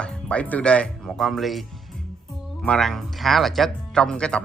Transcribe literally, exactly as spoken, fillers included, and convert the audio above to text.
bảy mươi tư D, một âm ly Marantz khá là chất trong cái tầm.